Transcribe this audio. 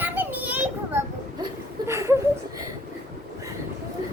আমি নিয়েই ঘুমাবো।